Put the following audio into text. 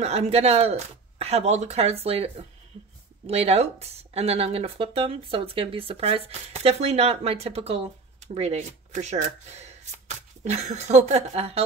I'm gonna have all the cards laid out, and then I'm gonna flip them, so it's gonna be a surprise. Definitely not my typical reading, for sure. A hell